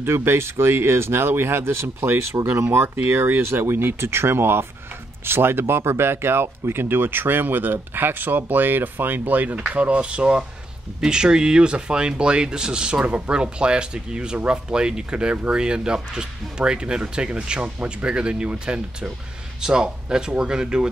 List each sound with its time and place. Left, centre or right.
0.0 s speech: right
3.0 s speech: right; by 20.9 s centre